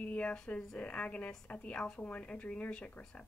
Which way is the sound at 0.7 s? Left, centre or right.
Left.